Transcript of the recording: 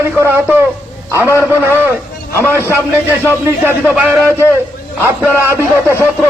করা হতো। আমার মনে হয় আমার সামনে যেসব নির্যাতিত বাইরে আছে, আপনারা বিগত 17